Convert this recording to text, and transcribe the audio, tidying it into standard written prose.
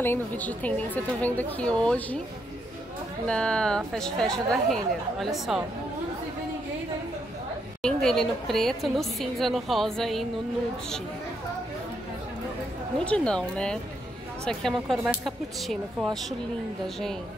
Além do vídeo de tendência, eu tô vendo aqui hoje na Fast Fashion da Renner. Olha só. Tem dele no preto, no cinza, no rosa e no nude. Nude não, né? Isso aqui é uma cor mais cappuccino, que eu acho linda, gente.